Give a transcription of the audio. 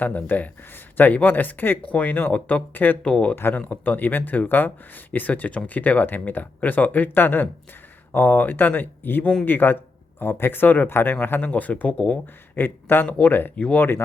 땄는데, 자, 이번 SK코인은 어떻게 또 다른 어떤 이벤트가 있을지 좀 기대가 됩니다. 그래서 일단은 2분기가 백서를 발행을 하는 것을 보고 일단 올해 6월이나